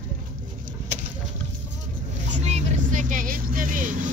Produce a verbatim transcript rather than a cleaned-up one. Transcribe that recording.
Uch ming bir stakan, ikkita besh.